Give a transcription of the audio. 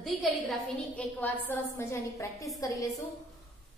બધી કેલિગ્રાફીની એકવાર સરસ મજાની પ્રેક્ટિસ કરી લેશું.